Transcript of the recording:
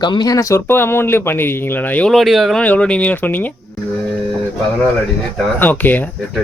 கம்மியான சொற்ப அமௌண்ட்லேயே பண்ணியிருக்கீங்களாண்ணா? எவ்வளோ அடி அகலம், எவ்வளோ அடி நீளம் சொன்னீங்க? இது 14 அடி நீட்டம். ஓகே. 8.